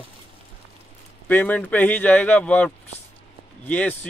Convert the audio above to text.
Payment पे ही जाएगा। But ये।